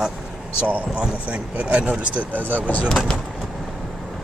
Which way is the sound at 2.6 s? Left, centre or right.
Left.